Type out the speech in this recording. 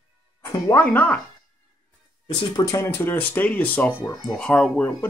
Why not? This is pertaining to their Stadia software, well, hardware,